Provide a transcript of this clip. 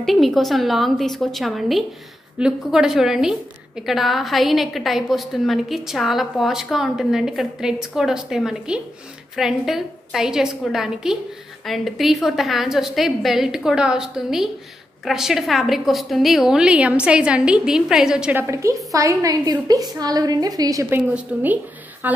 మీకోసం long తీసుకొచ్చామండి. Look కూడా చూడండి, ఇక్కడ high neck type వస్తుంది మనకి, చాలా పాష్గా ఉంటుందండి. ఇక్కడ థ్రెడ్స్ కూడా వస్తాయి మనకి ఫ్రంట్ టై చేసుకోవడానికి. అండ్ 3/4 హ్యాండ్స్ వస్తాయి, బెల్ట్ కూడా వస్తుంది, క్రష్డ్ ఫ్యాబ్రిక్ వస్తుంది. Only M size అండి. దీని ప్రైస్ వచ్చేటప్పటికి 590 rupees, all over India free shipping వస్తుంది.